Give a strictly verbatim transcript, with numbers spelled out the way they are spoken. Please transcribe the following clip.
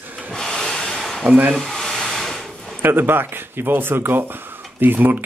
And then at the back you've also got these mud